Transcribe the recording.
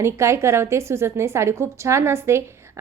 आणि काय करावं ते सुचत नाही. साडी खूप छान असते.